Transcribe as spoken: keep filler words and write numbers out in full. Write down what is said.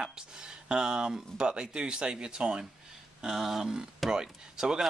Um, but they do save your time. Um, right, so we're gonna